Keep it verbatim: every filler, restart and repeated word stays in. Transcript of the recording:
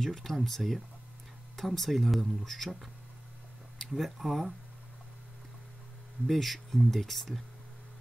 Tam sayı. Tam sayılardan oluşacak. Ve A beş indeksli.